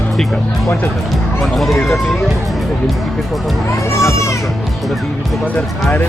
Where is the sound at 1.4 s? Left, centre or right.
Centre.